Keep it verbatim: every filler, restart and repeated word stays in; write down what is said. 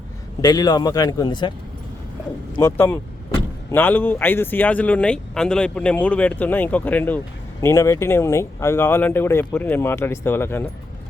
ఢిల్లీలో అమ్మకానికి ఉంది సార్. మొత్తం నాలుగు ఐదు సియాజులు ఉన్నాయి. అందులో ఇప్పుడు నేను మూడు పెడుతున్నా, ఇంకొక రెండు నిన్న పెట్టినే ఉన్నాయి. అవి కావాలంటే కూడా ఎప్పుడు నేను మాట్లాడిస్తే వాళ్ళకన్నా.